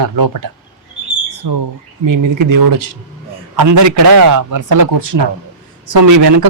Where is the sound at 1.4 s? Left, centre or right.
Right.